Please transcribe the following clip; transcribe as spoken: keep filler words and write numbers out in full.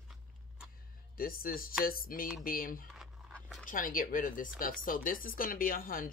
This is just me being trying to get rid of this stuff. So this is gonna be a hundred.